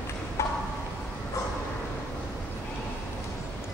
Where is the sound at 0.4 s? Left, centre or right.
Left.